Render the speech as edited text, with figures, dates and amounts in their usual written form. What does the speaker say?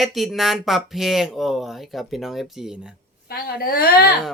ติดนานปรับเพลง โอ้ยครับพี่น้อง FC นะ ฟังเอาเด้อ